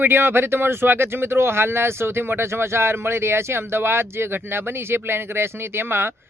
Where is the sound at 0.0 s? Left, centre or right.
Right.